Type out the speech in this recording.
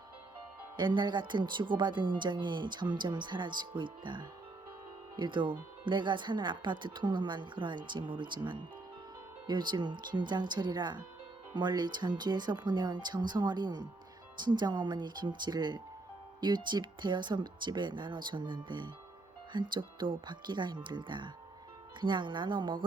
옛날 같은 주고받은 인정이 점점 사라지고 있다. 유독 내가 사는 아파트 통로만 그러한지 모르지만 요즘 김장철이라 멀리 전주에서 보내온 정성어린 친정어머니 김치를 이웃집 대여섯 집에 나눠줬는데 한쪽도 받기가 힘들다. 그냥 나눠 먹을.